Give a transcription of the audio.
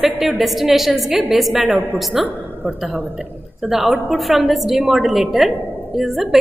Respective ಡೆಸ್ಟಿನೇಷನ್ಸ್ಗೆ base band ಔಟ್ಪುಟ್ಸ್ನ ಕೊಡ್ತಾ ಹೋಗುತ್ತೆ. So the output from this demodulator is the